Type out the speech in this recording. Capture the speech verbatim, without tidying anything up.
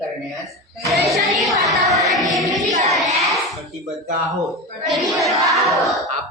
करण्यास शैक्षणिक वातावरण निर्मिती करण्यास कटिबद्ध आहोत. कटिबद्ध आहोत.